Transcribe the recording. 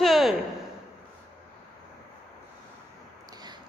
Two.